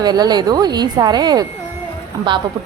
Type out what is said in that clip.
వెళ్ళలేదు. ఈసారే పాప.